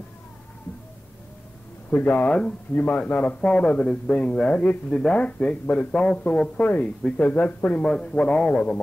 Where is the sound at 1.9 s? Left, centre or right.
Left.